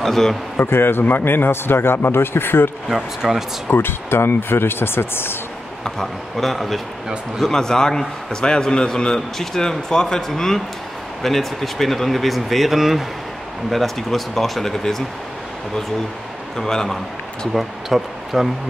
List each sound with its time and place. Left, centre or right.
0.0 s a man's voice: centre
0.6 s a man's voice: left
2.9 s speech: centre
3.7 s a man's voice: left
6.3 s speech: centre
7.4 s a man's voice: centre
16.5 s a man's voice: centre
17.6 s speech: centre